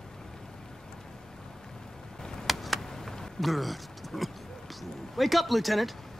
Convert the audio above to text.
Wake up, Lieutenant.